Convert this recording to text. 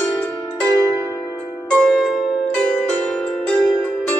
(no speech)